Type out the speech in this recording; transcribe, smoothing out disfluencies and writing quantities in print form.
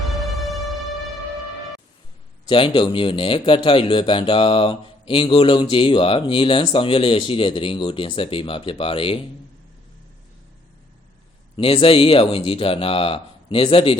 ကျိုင်းတုံမြို့နယ်ကတ်ထိုက်လွယ်ပန်တောင်အင်ကိုလုံးကျေးရွာမြေလန်းဆောင်ရွက်လျက်ရှိတဲ့သတင်းကိုတင်ဆက်ပေးမှာဖြစ်ပါတယ်။နယ်စပ်ရေးရာဝန်ကြီးဌာနနယ်စပ်ဒေ